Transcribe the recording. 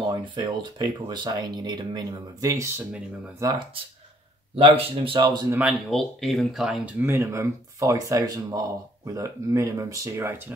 Minefield. People were saying you need a minimum of this, a minimum of that. Losi themselves in the manual even claimed minimum 5,000 mAh with a minimum C rating.